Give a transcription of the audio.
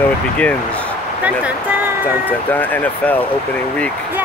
So it begins. Dun, dun, dun. Dun, dun, dun. NFL opening week.